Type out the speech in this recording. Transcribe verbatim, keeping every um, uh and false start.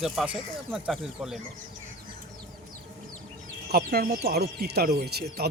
Pass হয়ে আপনার চাকরির কল এলো। আপনার মতো আরও পিতা রয়েছে।